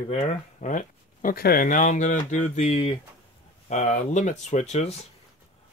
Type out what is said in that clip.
There, all right. Okay, now I'm going to do the limit switches.